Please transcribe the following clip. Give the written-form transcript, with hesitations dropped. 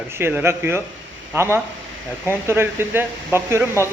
Bir şeyler akıyor. Ama kontrol ettiğimde bakıyorum mazot.